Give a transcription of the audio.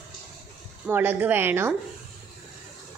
മുളക് വേണം.